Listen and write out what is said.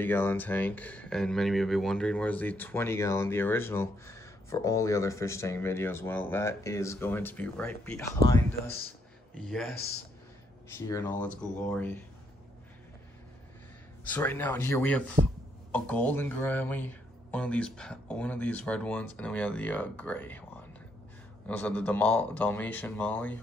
Gallon tank, and many of you will be wondering where's the 20 gallon, the original, for all the other fish tank videos. Well, that is going to be right behind us. Yes, here in all its glory. So right now in here we have a golden gourami, one of these red ones, and then we have the gray one. We also have the Dalmatian molly.